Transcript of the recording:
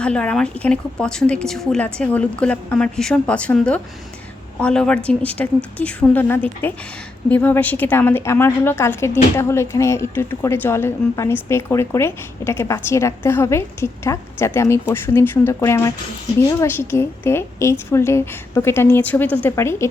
ভালো। আর আমার এখানে খুব পছন্দের কিছু ফুল আছে, হলুদ গোলাপ আমার ভীষণ পছন্দ। অল ওভার জিনিসটা কিন্তু কি সুন্দর না দেখতে। বিবাহবার্ষিকীতে আমার হলো কালকের দিনটা হলো এখানে একটু একটু করে জল পানি স্প্রে করে করে এটাকে বাঁচিয়ে রাখতে হবে ঠিকঠাক, যাতে আমি পরশু দিন সুন্দর করে আমার বিবাহবার্ষিকীতে এই ফুলের বোকেটা নিয়ে ছবি তুলতে পারি।